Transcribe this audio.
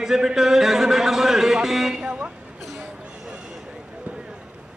Exhibit number 18.